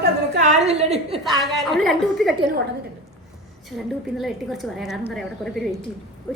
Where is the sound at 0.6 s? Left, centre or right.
Centre.